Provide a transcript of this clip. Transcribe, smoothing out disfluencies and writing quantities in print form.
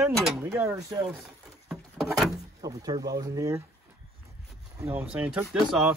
Engine, we got ourselves a couple turbos in here. You know what I'm saying? Took this off.